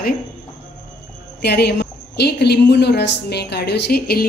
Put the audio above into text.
ત્યારે એમાં એક લીંબુનો રસ મેં કાઢ્યો છે. એ.